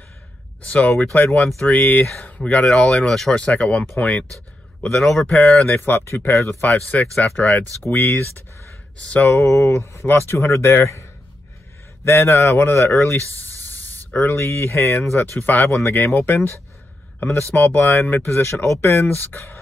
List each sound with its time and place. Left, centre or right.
0.7 s speech: left
2.7 s speech: centre
3.3 s speech: left
5.8 s speech: left
6.6 s speech: left
8.9 s speech: left
9.3 s speech: left
14.3 s speech: left
18.2 s speech: left